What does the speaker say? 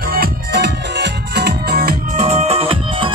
(no speech)